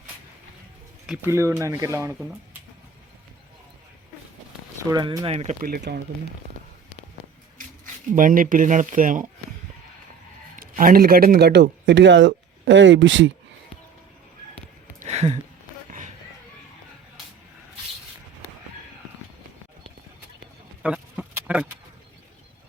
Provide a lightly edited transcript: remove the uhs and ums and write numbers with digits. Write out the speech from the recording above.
ఈ పిల్లి కూడా వెనక ఎట్లా వండుకుందాం చూడండి. నా వెనక పిల్లి ఎట్లా వండుకుంది. బండి పిల్లి నడుపుతుందేమో. హ్యాండిల్ కట్టింది గట్టు, ఇటు కాదు. ఏయ్ బిషి.